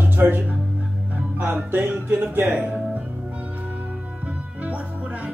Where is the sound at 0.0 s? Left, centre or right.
Right.